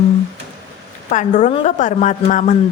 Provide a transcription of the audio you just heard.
पांडुरंग परमात्मा.